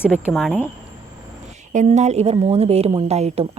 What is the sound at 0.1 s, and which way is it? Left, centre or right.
Speech, centre.